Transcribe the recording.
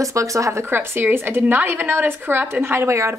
This book, so I have the Corrupt series. I did not even notice Corrupt and Hideaway are out of